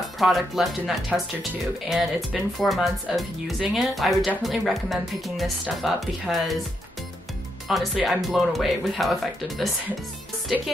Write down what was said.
Product left in that tester tube, and it's been 4 months of using it. I would definitely recommend picking this stuff up because honestly, I'm blown away with how effective this is. Sticking